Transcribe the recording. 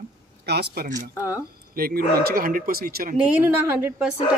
Task పరంగా like మీరు మంచిగా 100% ఇచ్చారు. నేను నా 100%